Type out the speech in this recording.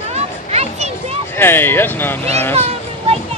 Hey, that's not nice.